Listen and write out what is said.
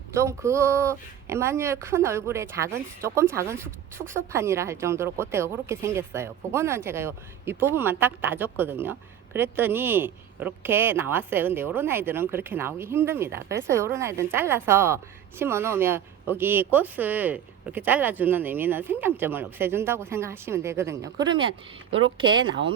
좀 그 에마뉴엘 큰 얼굴에 조금 작은 축소판이라 할 정도로 꽃대가 그렇게 생겼어요. 그거는 제가 요 윗부분만 딱 따줬거든요. 그랬더니 이렇게 나왔어요. 근데 요런 아이들은 그렇게 나오기 힘듭니다. 그래서 요런 아이들은 잘라서 심어 놓으면 여기 꽃을 이렇게 잘라주는 의미는 생장점을 없애준다고 생각하시면 되거든요. 그러면 이렇게 나오면.